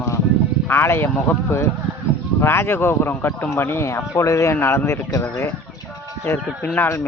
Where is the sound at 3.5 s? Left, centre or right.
Left.